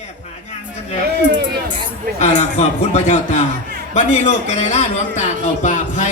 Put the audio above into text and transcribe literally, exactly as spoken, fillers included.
ผายางกันแล้ว เอาล่ะขอบคุณพระเจ้าตาบัดนี้โลกแกได้ล่าหลวงตาเข้าป่าไผ่